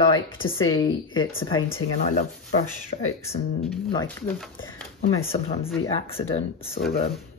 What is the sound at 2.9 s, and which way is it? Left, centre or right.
Speech, left.